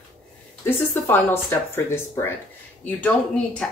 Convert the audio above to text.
This is the final step for this bread. You don't need to